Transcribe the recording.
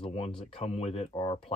The ones that come with it are